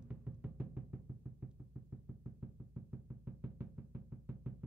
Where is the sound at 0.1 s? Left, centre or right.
Right.